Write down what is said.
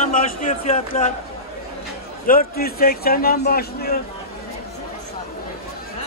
Başlıyor fiyatlar. 480'den başlıyor.